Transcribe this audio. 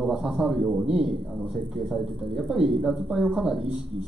が刺さるように設計されてたり、やっぱりラズパイをかなり意識。